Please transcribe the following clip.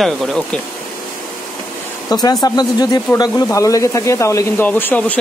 টাকা করে। ওকে, তো ফ্রেন্ডস, আপনাদের যদি প্রোডাক্টগুলো ভালো লেগে থাকে তাহলে কিন্তু অবশ্যই অবশ্যই।